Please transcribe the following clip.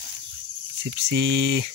14